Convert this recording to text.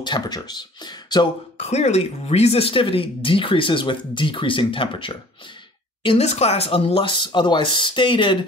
Temperatures. So clearly, resistivity decreases with decreasing temperature. In this class, unless otherwise stated,